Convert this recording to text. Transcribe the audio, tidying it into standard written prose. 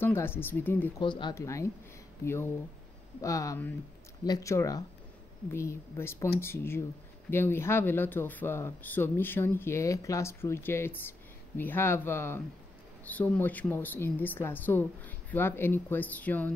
Long as it's within the course outline, your lecturer will respond to you. Then we have a lot of submission here, class projects. We have so much more in this class. So if you have any question,